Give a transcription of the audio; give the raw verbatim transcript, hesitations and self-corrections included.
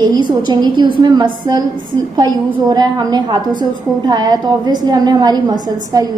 यही सोचेंगे कि उसमें मसल्स का यूज हो रहा है, हमने हाथों से उसको उठाया है तो ऑब्वियसली हमने हमारी मसल्स का यूज।